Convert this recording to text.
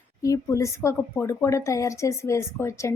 ఈ పులుసుకు ఒక పొడి కూడా తయారు చేసి వేసుకోవచ్చండి.